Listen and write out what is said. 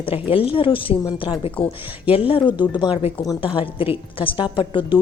ಎಲ್ಲರೂ ಶ್ರೀಮಂತರಾಗಬೇಕು, ಎಲ್ಲರೂ ದುಡ್ಡು ಮಾಡಬೇಕು ಅಂತ ಹೇಳ್ತೀರಿ. ಕಷ್ಟಪಟ್ಟು ದುಡ್ಡು.